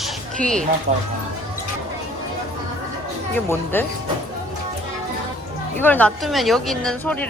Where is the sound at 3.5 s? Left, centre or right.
Centre.